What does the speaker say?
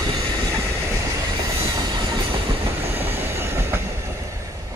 (no speech)